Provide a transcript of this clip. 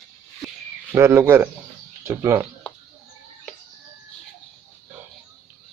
धर लवकर चुपला.